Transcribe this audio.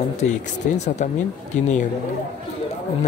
Extensa también, tiene una